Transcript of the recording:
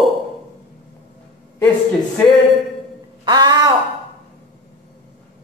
Esquecer.